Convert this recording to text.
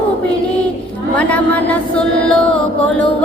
రూపిణి మన మనసుల్లో కొలువ.